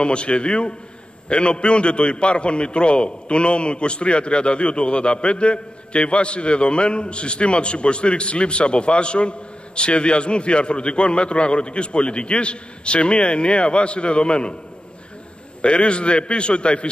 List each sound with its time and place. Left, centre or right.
0.0 s a man's voice: left
15.6 s a man's voice: left